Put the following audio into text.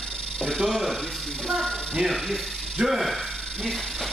Готовы? Нет. Джой!